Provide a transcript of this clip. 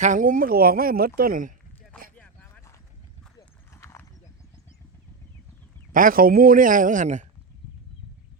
ข้างอุ้มมันก็ออกมาหมดตัวนั่น ปลาเขามูนี่ไอ้ว่าหั่นน่ะ